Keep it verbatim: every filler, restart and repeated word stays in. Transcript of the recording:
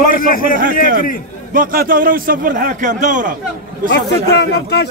يصفر الحكم، بقى دوره ويصفر الحكم دوره. الصدام ما بقاش.